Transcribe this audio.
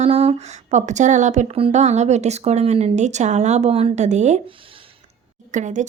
మనం పప్పుచారు ఎలా పెట్టుకుంటాం అలా పెట్టేసుకోవడమేనండి, చాలా బాగుంటుంది. ఇక్కడైతే.